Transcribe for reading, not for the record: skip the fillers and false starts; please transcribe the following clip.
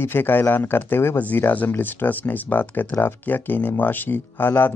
इस्तीफ़े का ऐलान करते हुए वज़ीर आज़म लिज़ ट्रस ने इस बात का एतराफ़ किया कि इन्हें मुआशी हालात।